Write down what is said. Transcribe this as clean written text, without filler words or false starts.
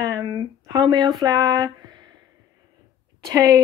Wholemeal flour, 2